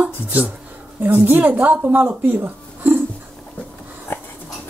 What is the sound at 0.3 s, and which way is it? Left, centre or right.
Speech, right.